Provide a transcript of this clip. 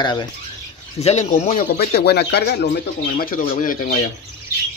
A ver. Si salen con moño, copete, buena carga, lo meto con el macho doble moño que tengo allá.